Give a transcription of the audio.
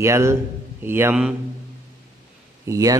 L, M, N.